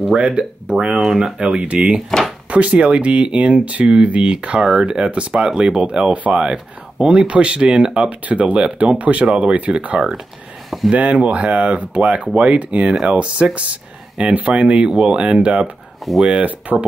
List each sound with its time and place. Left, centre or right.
0.1 s speech: centre
1.6 s speech: right
4.6 s speech: centre
4.8 s speech: centre
16.2 s speech: centre